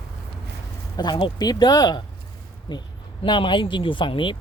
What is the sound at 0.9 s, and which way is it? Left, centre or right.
Speech, left.